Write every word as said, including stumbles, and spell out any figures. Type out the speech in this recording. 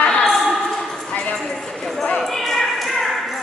I know, but it's like a white.